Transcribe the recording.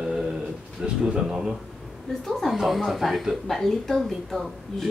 The stools are normal? The stools are normal, but little little.